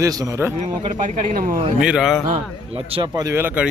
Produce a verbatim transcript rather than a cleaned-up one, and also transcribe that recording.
చేస్తున్నారు? మేము ఒకటి పదికి అడిగినాము. మీరా? లక్ష పదివేలకు.